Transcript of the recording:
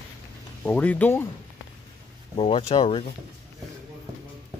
Bro, what are you doing? Bro, watch out, Rico.